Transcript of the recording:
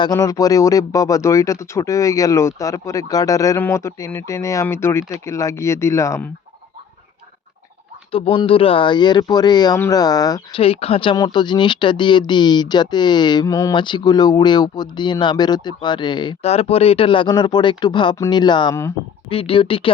লাগানোর পরে ওরে বাবা, দড়িটা তো ছোট হয়ে গেল। তারপরে গার্ডারের মতো টেনে টেনে আমি দড়িটাকে লাগিয়ে দিলাম। তো বন্ধুরা, এরপরে আমরা সেই খাঁচা মতো জিনিসটা দিয়ে দিই, যাতে মৌমাছিগুলো উড়ে উপর দিয়ে না বেরোতে পারে। তারপরে এটা লাগানোর পরে একটু ভাপ নিলাম। ভিডিওটি।